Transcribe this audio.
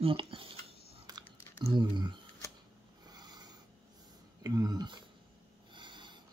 Mm. Mm.